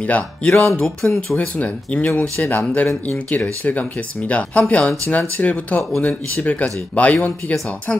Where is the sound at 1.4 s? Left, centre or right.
Left.